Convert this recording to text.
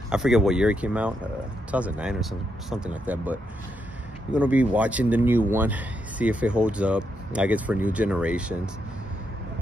I forget what year it came out, 2009 or something like that. But I'm gonna be watching the new one, see if it holds up. I guess for new generations.